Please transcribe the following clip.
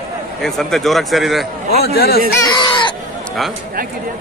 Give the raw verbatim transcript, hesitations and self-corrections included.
ಏನ್ ಸಂತೆ ಜೋರಾಗಿ ಸೇರಿದೆ? ಹಾ?